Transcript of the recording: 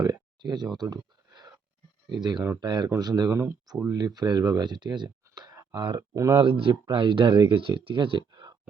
ঠিক আছে, অতটুকু। এই দেখানো টায়ার কন্ডিশন দেখানো, ফুললি ফ্রেশভাবে আছে, ঠিক আছে। আর ওনার যে প্রাইসটা রেখেছে, ঠিক আছে।